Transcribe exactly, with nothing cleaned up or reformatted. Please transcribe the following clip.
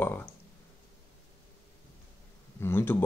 Muito bom.